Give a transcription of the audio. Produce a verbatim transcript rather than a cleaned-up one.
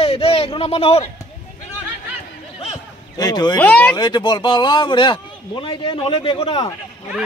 দে এঘাৰ নম্বৰ নহৰ। এইটো এইটো বল, এইটো বল বল বঢ়িয়া। বনাই দে, নহ'লে বেগদা।